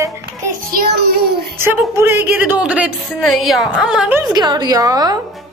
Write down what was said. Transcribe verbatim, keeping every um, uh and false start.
Kaçıyormuş. Çabuk buraya geri doldur hepsini ya. Ama Rüzgar ya.